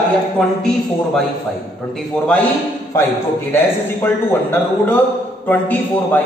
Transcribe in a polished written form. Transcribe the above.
गया 24/5, 24/5। तो T dash is equal to under root 24 by।